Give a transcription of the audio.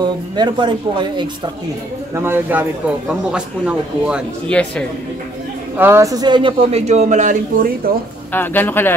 Meron pa rin po kayo extra key na magagamit po, pambukas po ng upuan. Yes, sir. Sa Sienna po, medyo malalim po rito. Gano'ng kalalim?